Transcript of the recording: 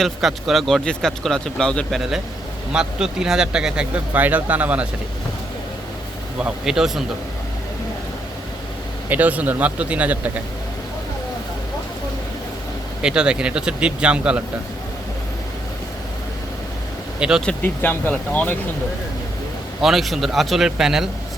Self কাজ করা, gorgeous কাজ করা আছে ব্লাউজের প্যানেলে। মাত্র 3000 টাকায় থাকবে ভাইরাল তানাবানা শাড়ি। ওয়াও, এটাও সুন্দর, এটাও সুন্দর, মাত্র 3000 টাকায়। এটা দেখেন, এটা হচ্ছে ডিপ জাম কালারটা, এটা হচ্ছে ডিপ জাম কালারটা, অনেক সুন্দর, অনেক সুন্দর। আঁচলের প্যানেল।